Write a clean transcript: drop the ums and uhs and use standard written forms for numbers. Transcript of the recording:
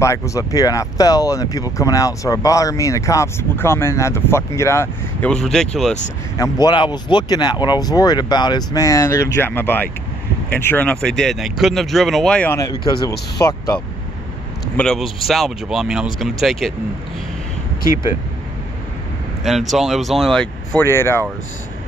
Bike was up here, and I fell, and the people coming out started bothering me, and the cops were coming, and I had to fucking get out. It was ridiculous. And what I was looking at, what I was worried about is, man, they're gonna jack my bike. And sure enough, they did. And they couldn't have driven away on it because it was fucked up. But it was salvageable. I mean, I was gonna take it and keep it. And it was only like 48 hours.